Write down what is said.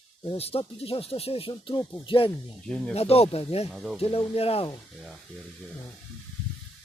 150-160 trupów dziennie, na dobę, nie? Na dobę. Tyle umierało. Ja pierdzielę.